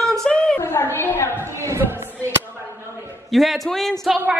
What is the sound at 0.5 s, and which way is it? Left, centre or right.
Speech, left.